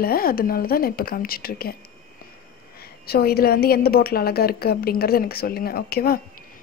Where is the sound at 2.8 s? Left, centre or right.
Left.